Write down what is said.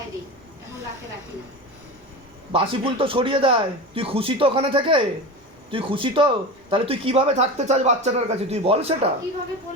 দিই, এখন রাতে রাখি না। বাসি ফুল তো সরিয়ে দেয়। তুই খুশি তো ওখানে থেকে? তুই খুশি তো? তাহলে তুই কিভাবে থাকতে চাস বাচ্চাটার কাছে, তুই বল সেটা। কিভাবে?